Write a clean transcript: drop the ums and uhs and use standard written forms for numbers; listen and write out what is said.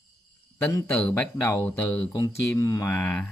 Tính từ bắt đầu từ con chim mà.